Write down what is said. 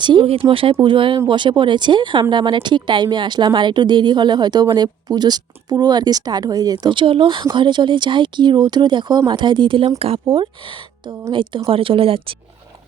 রোহিত মশাই পুজোয় বসে পড়েছে, আমরা মানে ঠিক টাইমে আসলাম, আর একটু দেরি হলে হয়তো মানে পুজো পুরো আর কি স্টার্ট হয়ে যেত। চলো ঘরে চলে যাই, কি রৌদ্র দেখো, মাথায় দিয়ে দিলাম কাপড়। তো এই তো ঘরে চলে যাচ্ছি।